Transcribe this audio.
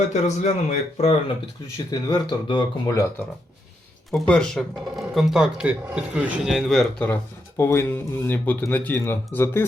Давайте розглянемо, як правильно підключити інвертор до акумулятора. По-перше, контакти підключення інвертора повинні бути надійно затиснуті.